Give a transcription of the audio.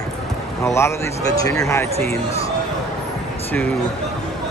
And a lot of these are the junior high teams to